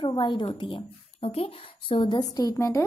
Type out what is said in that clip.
Provide होती है। Okay, so this statement.